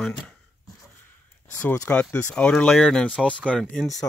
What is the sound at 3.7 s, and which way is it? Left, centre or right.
Speech, centre.